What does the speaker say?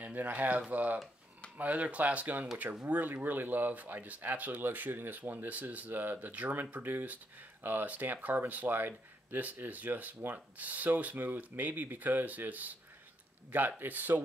And then I have my other class gun, which I really, really love. I just absolutely love shooting this one. This is the German-produced Stampe carbon slide. This is just one so smooth, maybe because it's so